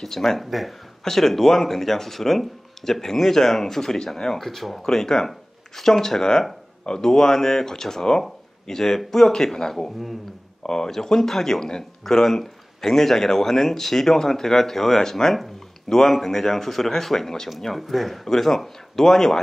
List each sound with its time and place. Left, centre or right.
0.0 s speech: centre
0.5 s speech: centre
18.3 s speech: centre